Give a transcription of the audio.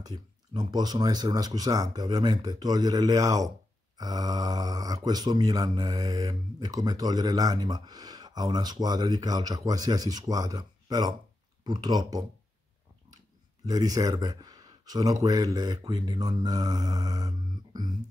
Non possono essere una scusante. Ovviamente togliere Leao a questo Milan è come togliere l'anima a una squadra di calcio, a qualsiasi squadra, però purtroppo le riserve sono quelle e quindi non